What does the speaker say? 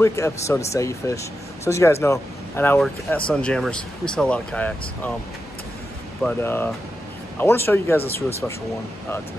Quick episode of Seggie Fish. So as you guys know, I now work at Sunjammers. We sell a lot of kayaks. But I want to show you guys this really special one today.